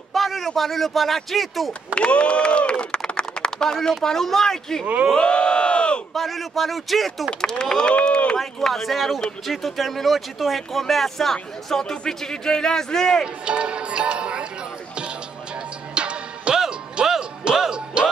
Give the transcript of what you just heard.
Barulho, barulho para Tito! Barulho para o Mike! Barulho para o Tito! Mike 1-0, Tito terminou, Tito recomeça. Solta o beat, DJ Leslie! Uou, uou, uou.